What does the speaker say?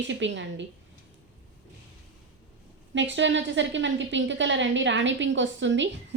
Shipping అండి. Next one వచ్చేసరికి మనకి పింక్ కలర్ అండి, రాణి పింక్ వస్తుంది.